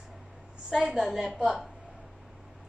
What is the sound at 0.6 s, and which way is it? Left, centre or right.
Speech, centre.